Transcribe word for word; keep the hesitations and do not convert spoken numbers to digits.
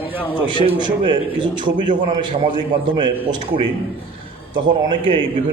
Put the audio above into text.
তো সেই উৎসবের কিছু ছবি যখন আমি সামাজিক মাধ্যমে পোস্ট করি, তখন অনেকেই বিভিন্ন।